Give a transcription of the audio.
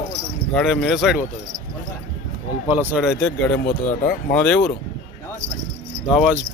గడెం ఏ side పోతుంది? ఒల్పాల side అయితే గడెం పోతుందట. మనదే ఊరు? దావాజ్.